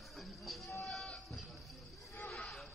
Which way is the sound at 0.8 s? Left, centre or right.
Centre.